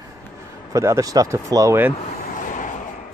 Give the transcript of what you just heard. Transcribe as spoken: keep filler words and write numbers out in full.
for the other stuff to flow in.